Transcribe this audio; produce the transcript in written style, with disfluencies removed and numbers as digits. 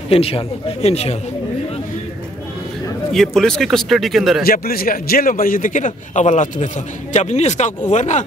इंशाअल्लाह इंशाअल्लाह। ये पुलिस की कस्टडी के अंदर है? जब पुलिस का जेल में बनी, देखिए ना हवालात में था, जब नहीं इसका हुआ ना।